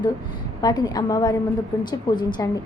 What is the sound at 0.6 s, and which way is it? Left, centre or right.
A woman's voice, centre.